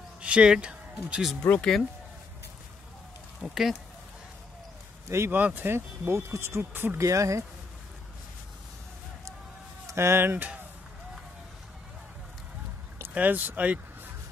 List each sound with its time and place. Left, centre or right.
0.2 s speech: centre
1.4 s speech: centre
3.3 s speech: centre
5.0 s speech: right
5.3 s speech: right
5.8 s speech: right
6.6 s speech: right
7.0 s speech: right
9.8 s speech: right
13.1 s speech: right